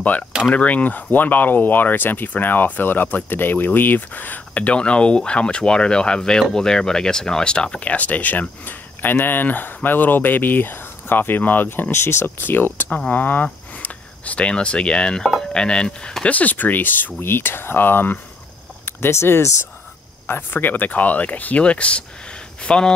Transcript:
But I'm gonna bring one bottle of water. It's empty for now. I'll fill it up like the day we leave. I don't know how much water they'll have available there, but I guess I can always stop at a gas station. And then my little baby coffee mug, and she's so cute. Aww. Stainless again. And then this is pretty sweet. This is, I forget what they call it, like a helix funnel.